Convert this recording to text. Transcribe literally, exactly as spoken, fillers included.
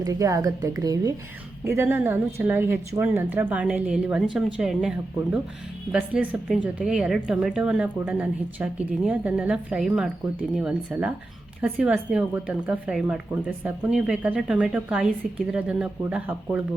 ಆಗುತ್ತೆ ಗ್ರೇವಿ. ಇದನ್ನು ನಾನು ಚೆನ್ನಾಗಿ ಹೆಚ್ಕೊಂಡ ನಂತರ ಬಾಣಲೆಯಲ್ಲಿ ಒಂದು ಚಮಚ ಎಣ್ಣೆ ಹಾಕ್ಕೊಂಡು ಬಸಳೆ ಸೊಪ್ಪಿನ ಜೊತೆಗೆ ಎರಡು ಟೊಮೆಟೊವನ್ನು ಕೂಡ ನಾನು ಹೆಚ್ಚಾಕಿದ್ದೀನಿ. ಅದನ್ನೆಲ್ಲ ಫ್ರೈ ಮಾಡ್ಕೋತೀನಿ. ಒಂದು ಸಲ ಹಸಿ ವಾಸನೆ ಹೋಗೋ ತನಕ ಫ್ರೈ ಮಾಡಿಕೊಂಡ್ರೆ ಸಾಕು. ನೀವು ಬೇಕಾದರೆ ಟೊಮೆಟೊ ಕಾಯಿ ಸಿಕ್ಕಿದರೆ ಅದನ್ನು ಕೂಡ ಹಾಕ್ಕೊಳ್ಬೋದು.